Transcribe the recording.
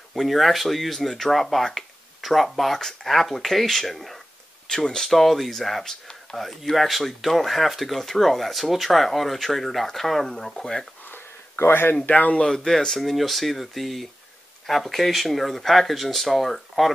When you're actually using the Dropbox application to install these apps, you actually don't have to go through all that. So we'll try autotrader.com real quick. Go ahead and download this, and then you'll see that the application or the package installer